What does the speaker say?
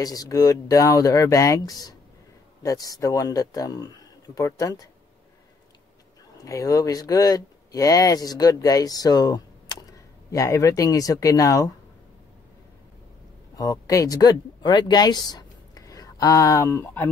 This is good. Now the airbags, that's the one that important. I hope it's good. Yes, it's good, guys. So yeah, everything is okay now. Okay, it's good. All right, guys, I'm